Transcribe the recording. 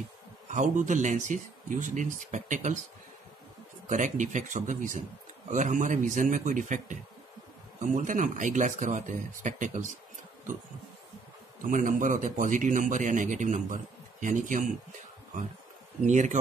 How do the lenses used in spectacles correct defects of the vision? अगर हमारे vision में कोई defect है, हम बोलते हैं ना, हम आई ग्लास करवाते हैं, स्पेक्टेकल्स, तो हमारे नंबर होते हैं, पॉजिटिव नंबर या नेगेटिव नंबर, यानी कि हम नियर के।